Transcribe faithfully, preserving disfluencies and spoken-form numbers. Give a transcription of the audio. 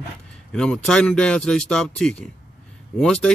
And I'm gonna tighten them down till they stop ticking. Once they